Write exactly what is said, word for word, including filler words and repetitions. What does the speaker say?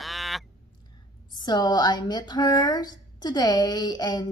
So I met her today and.